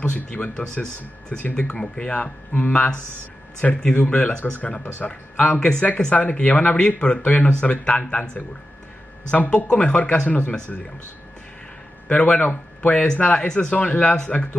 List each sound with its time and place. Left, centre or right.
0.0 s speech: left
1.5 s speech: centre
2.5 s speech: left
3.9 s speech: left
5.6 s speech: centre
6.1 s speech: left
12.1 s speech: left
12.4 s speech: left
12.9 s speech: centre